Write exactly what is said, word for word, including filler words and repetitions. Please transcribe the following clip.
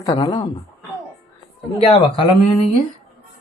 ತಾನಲ್ಲ ಅವನು. ಹಿಂಗೆ ಯಾವ ಕಲಂ ಇವನಿಗೆ.